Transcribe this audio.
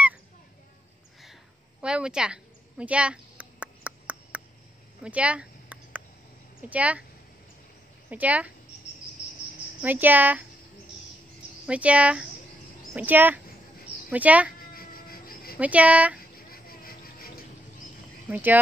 Weh, Muca. Muca. Muca. Muca. Muca. Muca. Muca. Muca. Muca. Muca. Muca.